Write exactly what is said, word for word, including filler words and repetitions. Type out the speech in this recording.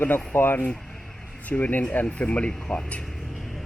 นคร Children and Family Court.